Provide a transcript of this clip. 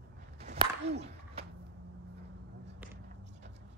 Ooh.